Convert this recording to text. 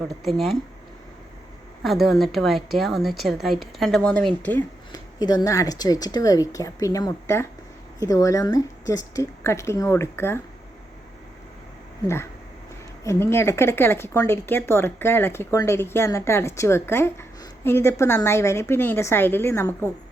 കൊടുത്ത് ഞാൻ അത് വന്നിട്ട് വഴറ്റുക. ഒന്ന് ചെറുതായിട്ട് 2-3 മിനിറ്റ് ഇതൊന്ന് അടച്ചു വെച്ചിട്ട് വേവിക്കുക. പിന്നെ മുട്ട ഇതുപോലെ ഒന്ന് ജസ്റ്റ് കട്ടിങ് കൊടുക്കുക. എന്താ എന്നിങ്ങനെ ഇടയ്ക്കിടയ്ക്ക് ഇളക്കിക്കൊണ്ടിരിക്കുക, തുറക്കുക, ഇളക്കിക്കൊണ്ടിരിക്കുക, എന്നിട്ട് അടച്ച് വെക്കുക. ഇനിയിതിപ്പോൾ നന്നായി വരും. പിന്നെ ഇതിന്റെ സൈഡിൽ നമുക്ക്